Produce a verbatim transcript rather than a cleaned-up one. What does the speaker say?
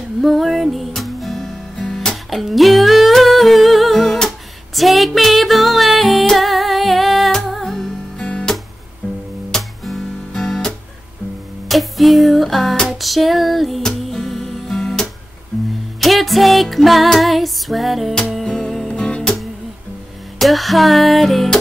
Morning, and you take me the way I am. If you are chilly, here, take my sweater. Your heart is.